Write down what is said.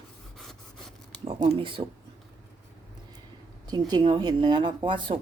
บอกว่าไม่สุก จริงๆ เราเห็นเนื้อเราก็ว่าสุก